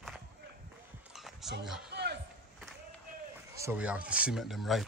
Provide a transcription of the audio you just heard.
So we have to cement them right.